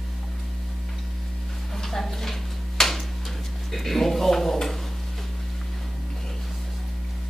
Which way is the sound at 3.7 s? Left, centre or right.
Centre.